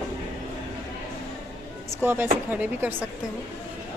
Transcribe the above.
इसको आप ऐसे खड़े भी कर सकते हो।